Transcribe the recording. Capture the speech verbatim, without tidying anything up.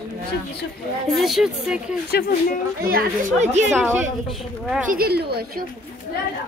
شوفي شوفي زيد شوف السكن، شوفوا هنا. عرفتي شنو ديال ماشي ديال الواد، شوفوا.